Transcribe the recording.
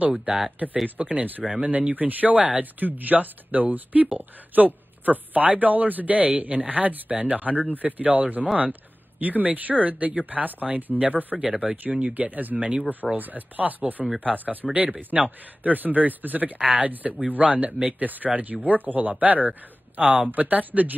Upload that to Facebook and Instagram, and then you can show ads to just those people. So for $5 a day in ad spend, $150 a month, you can make sure that your past clients never forget about you and you get as many referrals as possible from your past customer database. Now, there are some very specific ads that we run that make this strategy work a whole lot better, but that's the